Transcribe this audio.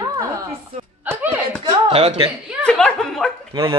Okay. Let's go. Taiwan. Okay. Yeah. Tomorrow morning. Tomorrow.